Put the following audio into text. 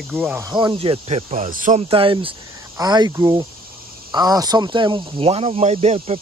Grow 100 peppers. Sometimes I grow, sometimes one of my bell pepper.